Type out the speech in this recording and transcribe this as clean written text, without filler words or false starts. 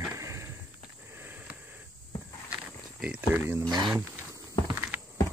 It's 8:30 in the morning.